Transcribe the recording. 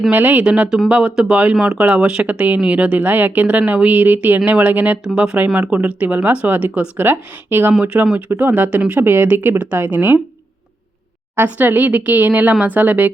ಮೇಲೆ ಇದನ್ನು ತುಂಬ ಹೊತ್ತು ಬಾಯ್ಲ್ ಮಾಡ್ಕೊಳ್ಳೋ ಅವಶ್ಯಕತೆ ಏನು ಇರೋದಿಲ್ಲ, ಯಾಕೆಂದರೆ ನಾವು ಈ ರೀತಿ ಎಣ್ಣೆ ಒಳಗೇ ತುಂಬ ಫ್ರೈ ಮಾಡ್ಕೊಂಡಿರ್ತೀವಲ್ವ, ಸೊ ಅದಕ್ಕೋಸ್ಕರ ಈಗ ಮುಚ್ಚಳ ಮುಚ್ಚಿಬಿಟ್ಟು ಒಂದು 10 ನಿಮಿಷ ಬೇಯೋದಕ್ಕೆ ಬಿಡ್ತಾಯಿದ್ದೀನಿ. ಅಷ್ಟರಲ್ಲಿ ಇದಕ್ಕೆ ಏನೆಲ್ಲ ಮಸಾಲೆ ಬೇಕು.